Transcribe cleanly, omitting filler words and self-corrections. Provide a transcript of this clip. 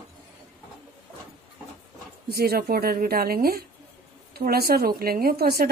ज़ीरा पाउडर भी डालेंगे, थोड़ा सा रोक लेंगे ऊपर से।